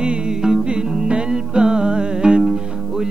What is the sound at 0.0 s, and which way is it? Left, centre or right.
Music, right.